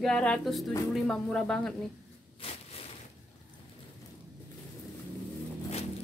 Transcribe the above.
375, murah banget nih.